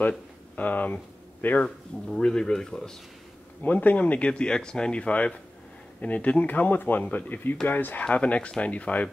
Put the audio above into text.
But they are really, really close. One thing I'm going to give the X95, and it didn't come with one, but if you guys have an X95,